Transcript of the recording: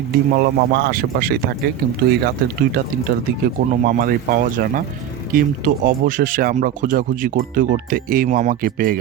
ডিমওয়ালা মামা আশেপাশেই থাকে, কিন্তু এই রাতের 2টা 3টার দিকে কোনো মামারই পাওয়া যায় না। কিন্তু অবশেষে আমরা খোঁজাখুঁজি করতে করতে এই মামাকে পেয়ে।